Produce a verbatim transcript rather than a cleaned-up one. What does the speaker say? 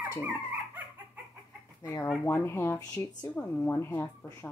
They are one half Shih Tzu and one half Bichon.